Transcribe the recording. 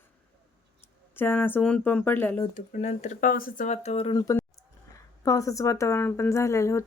छान असं ऊन पण पडलेलं होतं, पण नंतर पावसाचं वातावरण पण झालेलं होतं.